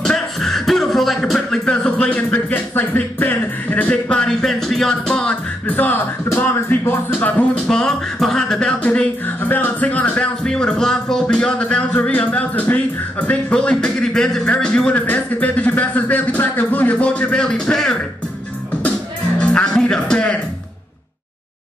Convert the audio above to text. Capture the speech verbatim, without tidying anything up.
Best, beautiful like a Bentley bezel, blinging baguettes like Big Ben in a big body Benz beyond bond. Bizarre, the bomb is the bosses baboons bomb behind the balcony. I'm balancing on a balance beam with a blindfold beyond the boundary. I'm about to be a big bully, biggity bandit, bury you in a basket, bandage you bastards badly black and blue, you both you barely bear it. I need a bed.